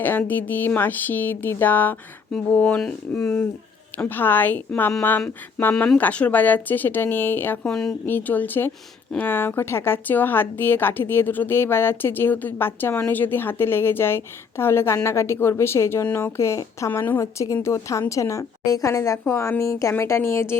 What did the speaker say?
দিদি, মাসি, দিদা, বোন, ভাই, মাম্মাম মাম্মাম কাসর বাজাচ্ছে, সেটা নিয়েই এখন চলছে। ওকে ঠেকাচ্ছে, ও হাত দিয়ে কাঠি দিয়ে দুটো দিয়েই বাজাচ্ছে। যেহেতু বাচ্চা মানুষ যদি হাতে লেগে যায় তাহলে কান্নাকাটি করবে, সেই জন্য ওকে থামানো হচ্ছে, কিন্তু ও থামছে না। এখানে দেখো আমি ক্যামেরাটা নিয়ে যে।